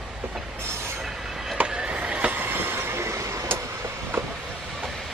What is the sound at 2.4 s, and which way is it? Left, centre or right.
Train, right.